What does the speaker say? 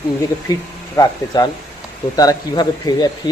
নিজেকে ফিট রাখতে চান, তো তারা কীভাবে ফিট।